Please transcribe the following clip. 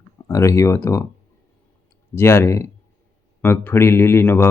રહ્યો હતો. જ્યારે મગફળી લીલીનો ભાવ.